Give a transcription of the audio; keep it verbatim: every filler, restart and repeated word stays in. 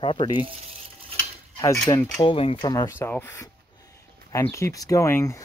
Property has been pulling from herself and keeps going.